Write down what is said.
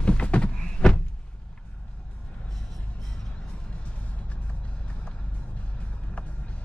(no speech)